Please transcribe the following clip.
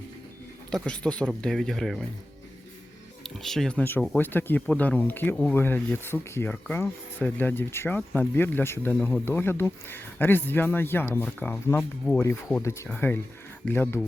Також 149 гривень. Ще я знайшов ось такі подарунки у вигляді цукерка. Це для дівчат, набір для щоденного догляду. Різдвяна ярмарка. В наборі входить гель для душу.